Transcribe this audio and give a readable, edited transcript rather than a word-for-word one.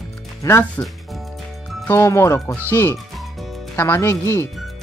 ナス、トウモロコシ、玉ねぎ、